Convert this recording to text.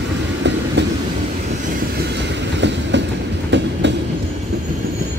(no speech)